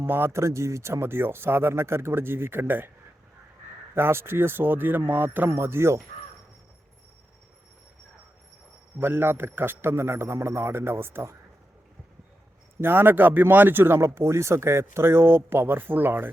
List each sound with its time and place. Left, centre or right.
0.0 s speech: right
3.9 s speech: right
9.0 s speech: right
12.8 s speech: right